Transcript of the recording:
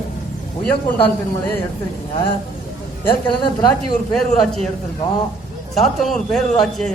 உய்யக்கொண்டான் திருமலையை எடுத்திருக்கீங்க. ஏற்கனவே பிராட்டியூர் பேரூராட்சியை எடுத்திருக்கோம், சாத்தனூர் பேரூராட்சியை.